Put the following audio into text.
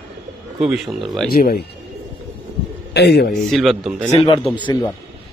খুবই সুন্দর ভাই। জি ভাই, এই যে ভাই সিলভার দম, তাই না? সিলভার দম, সিলভার।